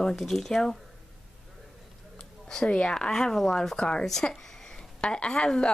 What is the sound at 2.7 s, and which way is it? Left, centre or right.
Speech, left.